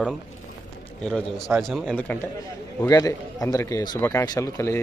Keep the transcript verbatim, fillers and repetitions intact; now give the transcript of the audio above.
ఈరోజు సహజం. ఎందుకంటే ఉగాది అందరికీ శుభాకాంక్షలు తెలియ.